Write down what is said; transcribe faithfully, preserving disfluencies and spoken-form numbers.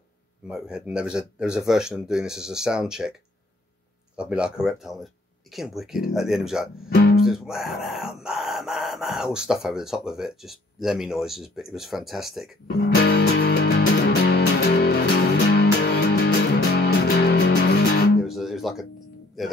Motorhead, and there was a there was a version of them doing this as a sound check. Love Me Like a Reptile. It was became wicked. At the end, it was like, it was just wow, wow, ma, ma, ma, all stuff over the top of it, just Lemmy noises, but it was fantastic. It was a, it was like a yeah,